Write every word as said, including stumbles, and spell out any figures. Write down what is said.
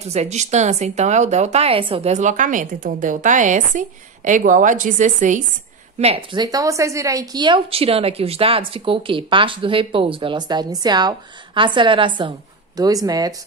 É distância, então é o delta S, é o deslocamento. Então, o delta S é igual a dezesseis metros. Então, vocês viram aí que eu tirando aqui os dados, ficou o quê? Parte do repouso, velocidade inicial, aceleração dois metros.